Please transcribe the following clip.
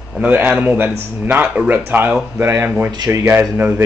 Another animal that is not a reptile that I am going to show you guys in another video.